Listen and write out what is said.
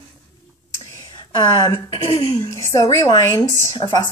So rewind or fast.